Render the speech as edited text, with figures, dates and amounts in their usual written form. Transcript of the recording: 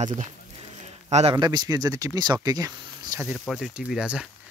आज त आधा घन्टा 20 मिनट जति टिप्नै सक्यो कि। साथीहरू परतिर टिपिरहेछ।